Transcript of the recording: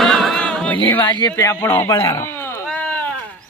ઓલી બાજી પેપડો પડેલો.